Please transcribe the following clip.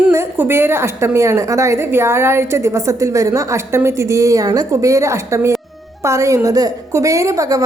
ഇന്ന് കുബേര അഷ്ടമിയാണ്. അതായത് വ്യാഴാഴ്ച ദിവസത്തിൽ വരുന്ന അഷ്ടമി തിഥിയെയാണ് കുബേര അഷ്ടമി പറയുന്നത്. കുബേര.